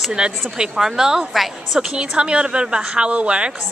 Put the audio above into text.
That doesn't play Farmville. Right. So can you tell me a little bit about how it works?